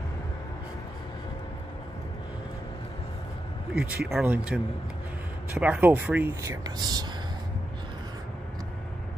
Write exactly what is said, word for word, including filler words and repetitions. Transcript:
U T Arlington tobacco-free campus.